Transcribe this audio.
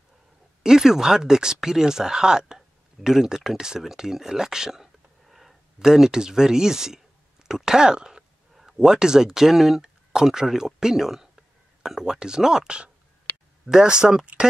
If you've had the experience I had during the 2017 election, then it is very easy to tell what is a genuine contrary opinion and what is not. There are some